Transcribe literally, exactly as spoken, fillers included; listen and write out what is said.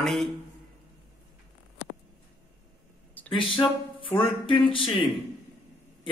Bishop Fulton Sheen.